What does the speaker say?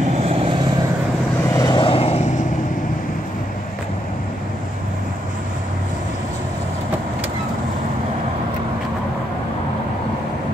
(no speech)